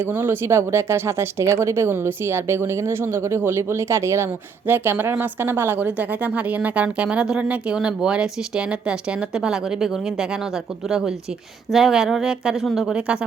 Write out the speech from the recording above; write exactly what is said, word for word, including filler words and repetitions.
বেগুনও লইছি বাবুরা একটা সাতাশ টাকা করে বেগুন লইছি। আর বেগুনি কিন্তু সুন্দর করে হলি বলি কাটিয়ে এলাম। যাই ক্যামেরার মাঝখানে ভালো করে দেখাইতাম হারিয়ে না, কারণ ক্যামেরা ধরেন না কেউ না, বয় রাখছি স্ট্যান্ডাতে স্ট্যান্ডাতে ভালো করে বেগুন কিন্তু দেখানো যায় কদ্দুরা হলছি। যাই হোক, এর একবারে সুন্দর করে কাঁচা।